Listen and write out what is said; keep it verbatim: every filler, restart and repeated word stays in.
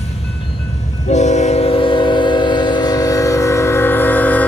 (no speech)